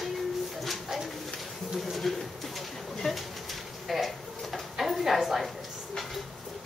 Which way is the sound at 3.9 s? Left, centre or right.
Centre.